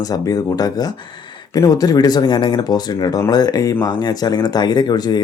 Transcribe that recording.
Sub ചെയ്ത് കൂട്ടാക്കുക. പിന്നെ ഒത്തിരി വീഡിയോസൊക്കെ ഞാനിങ്ങനെ പോസ്റ്റ് ചെയ്യുന്നുണ്ട് കേട്ടോ. നമ്മൾ ഈ മാങ്ങ അച്ചാർ ഇങ്ങനെ തൈരൊക്കെ ഒഴിച്ച്.